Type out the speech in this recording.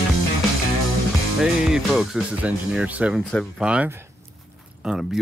Hey folks, this is Engineer 775 on a beautiful